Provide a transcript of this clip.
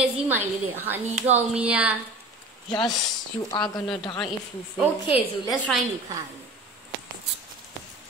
See my little honeycomb here. Yes, you are gonna die if you fail. Okay, so let's try to cut.